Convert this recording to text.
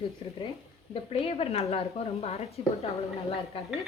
வச்சுருக்கிறேன். இந்த ஃப்ளேவர் நல்லாயிருக்கும். ரொம்ப அரைச்சி போட்டு அவ்வளோ நல்லா இருக்காது.